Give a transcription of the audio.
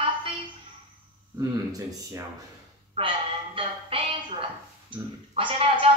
啡嗯，真香。粉的杯子。嗯。我现在要教。